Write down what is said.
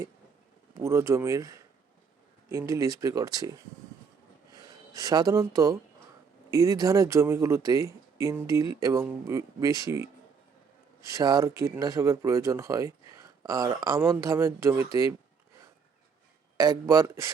পুরো জমির ইন্ডিল স্প্রে করছি। সাধারণত ইরি ধানের জমিগুলোতে ইন্ডিল এবং বেশি সার কীটনাশকের প্রয়োজন হয়, আর আমন ধানের জমিতে একবার।